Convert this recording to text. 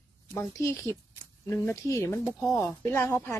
บางทีคลิป 1 นาทีนี่มันบ่พอ เวลาเฮาผ่าน